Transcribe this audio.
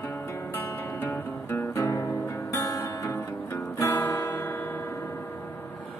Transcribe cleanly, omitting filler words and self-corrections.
(no speech)